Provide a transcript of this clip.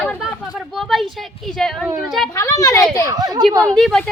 আমার বাপ আবার বাবা ইসে কিসে কি বলছে? ভালো মাল হয়েছে। জীবন দিব।